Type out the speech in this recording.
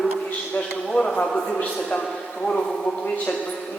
Більш йдеш до ворога або дивишся там ворогу в обличчя.